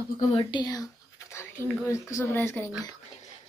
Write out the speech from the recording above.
पापा का बर्थडे है, पता नहीं इनको इसको सरप्राइज करेंगे।